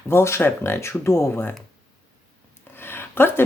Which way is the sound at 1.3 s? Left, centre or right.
Left.